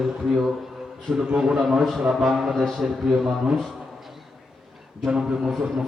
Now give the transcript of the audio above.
প্রিয়, শুধু বগুড়া নয়, সারা বাংলাদেশের প্রিয় মানুষ, জনপ্রিয়।